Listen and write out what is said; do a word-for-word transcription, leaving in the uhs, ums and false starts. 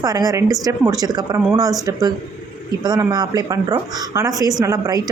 பாருங்கள், ரெண்டு ஸ்டெப் முடிச்சதுக்கப்புறம் மூணாவது ஸ்டெப்பு இப்போ தான் நம்ம அப்ளை பண்ணுறோம். ஆனால் ஃபேஸ் நல்லா பிரைட்டாக.